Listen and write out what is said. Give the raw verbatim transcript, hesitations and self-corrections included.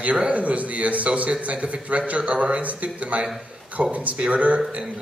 Aguirre, who is the Associate Scientific Director of our Institute and my co-conspirator in